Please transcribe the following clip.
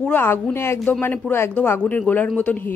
পুরো আগুনে একদম, মানে পুরো একদম আগুনের গোলার মতন।